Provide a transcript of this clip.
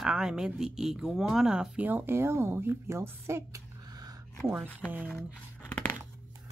I made the iguana feel ill. He feels sick. Poor thing.